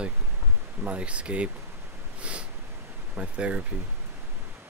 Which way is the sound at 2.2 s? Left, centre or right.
Centre.